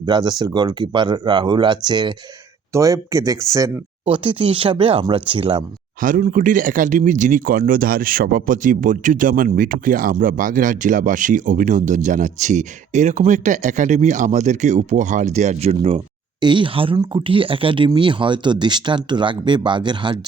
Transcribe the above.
ব্রাদার্সের goalkeeper Rahul আছে, তোয়েবকে দেখছেন। অতিথি হিসাবে আমরা ছিলাম। হারুনকুটির একাডেমি যিনি কর্ণধার সভাপতি বদরুজ্জামান মিঠুকে আমরা বাগেরহাট জেলাবাসী অভিনন্দন জানাচ্ছি এরকম একটা একাডেমি আমাদেরকে উপহার দেওয়ার জন্য। এই হারুনকুঠি একাডেমি হয়তো দৃষ্টান্ত রাখবে বাগেরহাট।